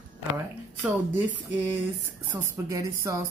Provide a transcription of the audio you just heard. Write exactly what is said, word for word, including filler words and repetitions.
All right, so this is some spaghetti sauce.